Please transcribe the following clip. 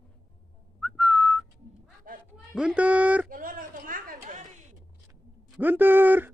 Guntur. Guntur.